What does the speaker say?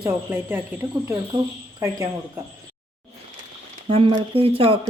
Chocolate ആക്കിയിട്ട് കുട്ടികൾക്ക് കഴിക്കാൻ കൊടുക്കാം. നമ്മൾക്ക് ഈ ചോക്ലേറ്റ്.